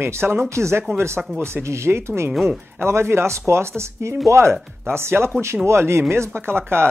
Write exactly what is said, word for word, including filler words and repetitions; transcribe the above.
Se ela não quiser conversar com você de jeito nenhum, ela vai virar as costas e ir embora, tá? Se ela continuou ali, mesmo com aquela cara